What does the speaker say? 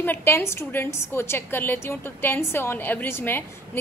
मैं 10 स्टूडेंट्स को चेक कर लेती हूँ तो 10 से ऑन एवरेज मैं।